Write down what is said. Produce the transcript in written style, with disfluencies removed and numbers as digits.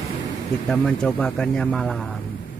Kita mencobakannya malam.